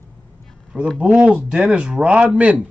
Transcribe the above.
For the Bulls, Dennis Rodman.